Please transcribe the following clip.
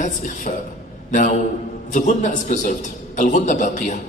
That's ikhfa. Now, the ghunna is preserved. Al-ghunna baqiyah.